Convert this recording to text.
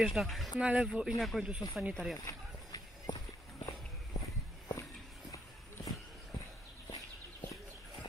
Wjeżdża na lewo i na końcu są sanitariaty.